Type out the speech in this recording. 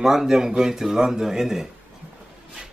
Man, them going to London, innit?